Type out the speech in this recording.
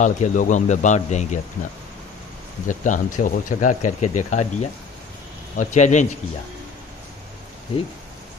के लोगों में बांट देंगे अपना, जितना हमसे हो सका करके दिखा दिया और चैलेंज किया। ठीक।